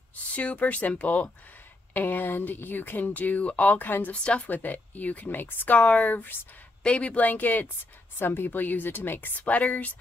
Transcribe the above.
Super simple, and you can do all kinds of stuff with it. You can make scarves, baby blankets, some people use it to make sweaters.